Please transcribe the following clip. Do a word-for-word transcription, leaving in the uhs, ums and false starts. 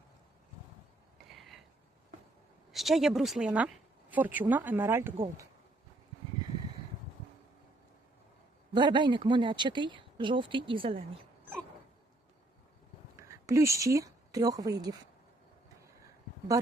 Ще є бруслина Форчуна Emerald Gold. Барбейник монетчатий, жовтий і зелений. Плющі трьох видів.